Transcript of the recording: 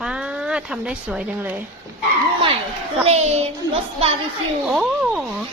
ป้าทำได้สวยจังเลย ใหม่เลรสบาร์บีคิว โอ้